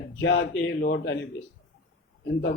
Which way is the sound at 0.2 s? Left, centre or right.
Left.